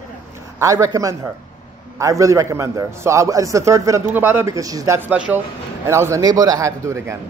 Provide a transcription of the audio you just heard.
I recommend her. I really recommend her. So it's the third vid I'm doing about her because she's that special. And I was in the neighborhood, I had to do it again.